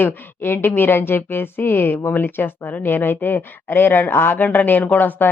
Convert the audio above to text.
ఏంటి మీరు అని చెప్పేసి మమ్మల్ని ఇచ్చేస్తున్నారు. నేనైతే అరే ఆగండ్రా నేను కూడా వస్తా.